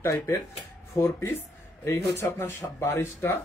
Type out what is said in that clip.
টাইপের 4 পিস। এই হচ্ছে আপনার বারিশটা।